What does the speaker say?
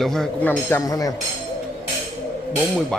Luôn ha, cũng 500 hả anh em. 47.